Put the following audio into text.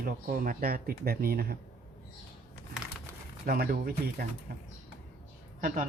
โลโก้มาสด้าติดแบบนี้นะครับ เรามาดูวิธีกันครับ ขั้นตอน